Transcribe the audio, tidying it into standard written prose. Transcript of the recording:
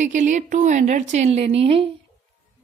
के लिए 200 चेन लेनी है।